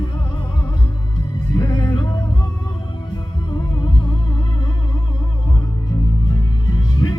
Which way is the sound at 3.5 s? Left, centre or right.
Left.